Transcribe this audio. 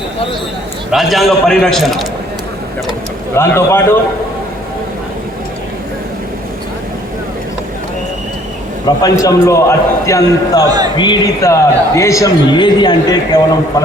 రాజ్యాంగ పరిరక్షణ, దాంతోపాటు ప్రపంచంలో అత్యంత పీడిత దేశం ఏది అంటే కేవలం.